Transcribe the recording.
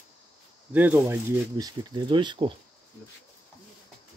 दे दो भाई जी, एक बिस्किट दे दो इसको।